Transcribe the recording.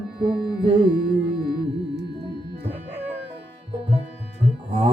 কুঞ্জে।